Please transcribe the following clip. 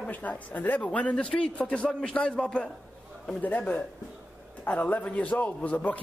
Mishnayos. And the Rebbe went in the street, פלעגט ער זאגן משניות בעל פה. I mean, the Rebbe at 11 years old was a book.